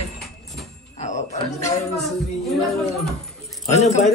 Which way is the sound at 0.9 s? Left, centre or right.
Left.